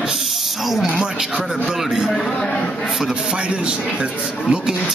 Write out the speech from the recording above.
So much credibility for the fighters that's looking.